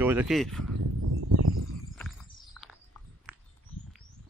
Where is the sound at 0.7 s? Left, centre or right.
Right.